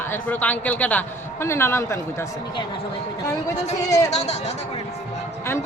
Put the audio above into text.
এরপরে আঙ্কেল কেডা, মানে নানান তান কইতাছে। আমি কইতাছি, আমি।